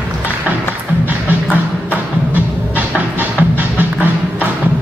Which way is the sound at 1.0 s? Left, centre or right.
Right.